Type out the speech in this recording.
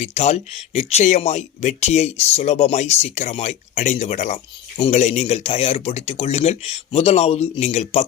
நிச்சயமாய் வெற்றியை சுலபமாய் சீக்கிரமாய் அடைந்து விடலாம். உங்களை நீங்கள் தயார்படுத்திக் கொள்ளுங்கள். முதலாவது நீங்கள்.